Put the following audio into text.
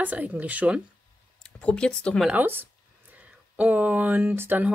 Eigentlich schon. Probiert's doch mal aus. Und dann